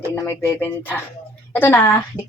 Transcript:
Hindi na may bebenta. Ito na.